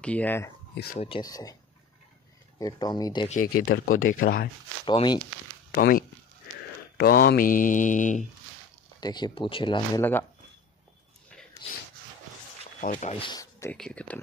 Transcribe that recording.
की है, इस वजह से। ये टॉमी देखिए किधर को देख रहा है। टॉमी टॉमी टॉमी देखिए पूछे लाने लगा। और गाइस देखिए कितना।